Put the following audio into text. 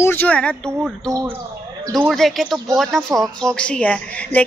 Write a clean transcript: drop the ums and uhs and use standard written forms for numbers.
दूर जो है ना, दूर दूर दूर देखे तो बहुत ना फॉग फॉग सी है। लेकिन।